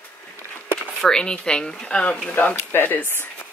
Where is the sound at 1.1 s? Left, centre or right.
Centre.